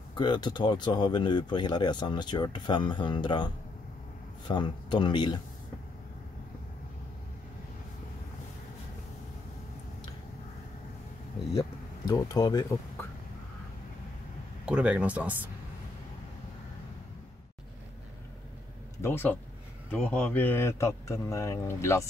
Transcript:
Totalt så har vi nu på hela resan kört 515 mil. Japp, då tar vi och går iväg någonstans. Då så, då har vi tagit en glass.